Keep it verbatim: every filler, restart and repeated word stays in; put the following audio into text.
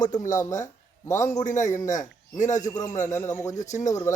மட்டும் இல்லாமல் மாங்குடினா என்ன, மீனாட்சிபுரம்னா என்னன்னு நம்ம கொஞ்சம் சின்ன ஒரு விளக்கம்.